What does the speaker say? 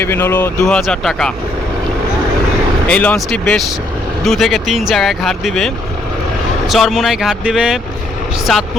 Cabin হলো 2000 টাকা। এই লঞ্চটি বেশ 2 থেকে 3 জায়গায় ঘাট দিবে। চরমোনাই ঘাট দিবে, চাঁদপুর।